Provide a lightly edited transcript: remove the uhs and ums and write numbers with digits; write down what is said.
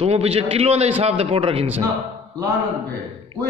توں پچھے کلو دے حساب تے پاؤڈر گھنسیں؟ نہ، لعنت بھیج۔ کوئی